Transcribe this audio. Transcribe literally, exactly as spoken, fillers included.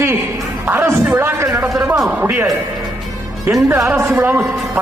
அரசு விழாக்கள் நடத்துறோமா? முடியாது. எந்த அரசு விழாவும்.